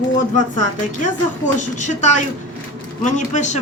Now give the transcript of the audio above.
По 20. Як я заходжу, читаю, мені пише.